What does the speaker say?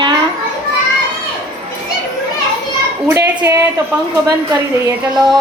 ઉડે છે તો પંખો બંધ કરી દઈએ. ચલો.